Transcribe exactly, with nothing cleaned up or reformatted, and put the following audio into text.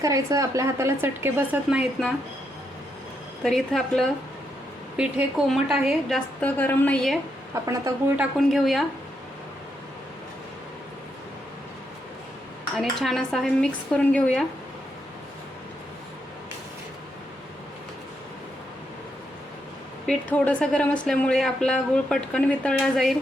करायचं, आपल्या हाताला चटके बसत नाहीत ना. तर इथं आपलं पीठ हे कोमट आहे, जास्त गरम नाही आहे. आपण आता गूळ टाकून घेऊया आणि छान असं हे मिक्स करून घेऊया. पीठ थोडंसं गरम असल्यामुळे आपला गूळ पटकन वितळला जाईल.